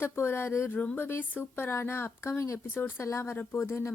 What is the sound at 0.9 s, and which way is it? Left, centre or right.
Speech, left.